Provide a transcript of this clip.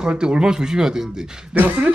갈 때 얼마나 조심해야 되는데. 내가.